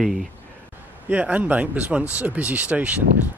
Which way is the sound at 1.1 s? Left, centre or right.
Right.